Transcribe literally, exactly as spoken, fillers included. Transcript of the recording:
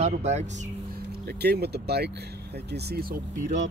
Saddlebags that came with the bike. Like you can see, it's all beat up.